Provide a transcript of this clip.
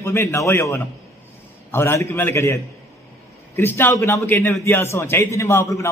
எப்பவுமே நவ யௌவனம். அவர் அதுக்கு மேல கிடையாது. கிருஷ்ணாவுக்கு நமக்கு என்ன வித்தியாசம்? சைத்தன்ய மகாபிரபுக்கு.